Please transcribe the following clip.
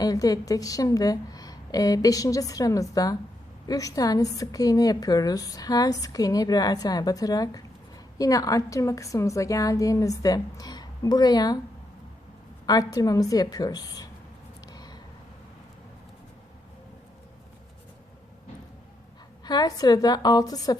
Elde ettik. Şimdi 5. sıramızda 3 tane sık iğne yapıyoruz. Her sık iğneye birer tane batarak yine arttırma kısmımıza geldiğimizde buraya arttırmamızı yapıyoruz. Her sırada 6 sefer.